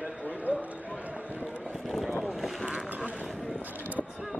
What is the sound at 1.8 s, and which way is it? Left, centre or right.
Speech, centre.